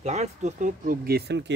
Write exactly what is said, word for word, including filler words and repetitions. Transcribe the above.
Plants दोस्तों propagation के।